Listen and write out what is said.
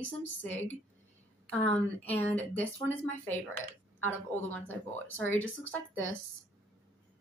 Some Sig. And this one is my favorite out of all the ones I bought. So it just looks like this.